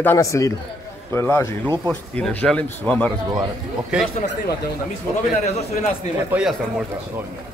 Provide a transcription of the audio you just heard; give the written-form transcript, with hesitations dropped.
Danas Lidl. To je laž i glupost i ne želim s vama razgovarati, ok? Zašto nas snimate onda? Mi smo novinari, a zašto vi nas snimate? E pa ja sam možda novinar.